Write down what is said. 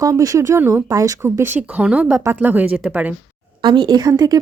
কম বেশির জন্য পায়েস খুব বেশি ঘন বা পাতলা হয়ে যেতে পারে। আমি এখান থেকে।